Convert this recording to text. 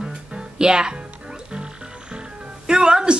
Yeah. You understand?